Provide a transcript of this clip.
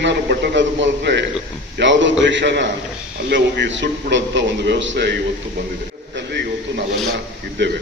ಏನಾದ್ರು ಬಟನ್ ಅದು ಮಾಡಿದ್ರೆ ಯಾವುದೋ ದೇಶನ ಅಲ್ಲೇ ಹೋಗಿ ಸುಟ್ಬಿಡೋಂಥ ಒಂದು ವ್ಯವಸ್ಥೆ ಇವತ್ತು ಬಂದಿದೆ. ಅಲ್ಲಿ ಇವತ್ತು ನಾವೆಲ್ಲ ಇದ್ದೇವೆ.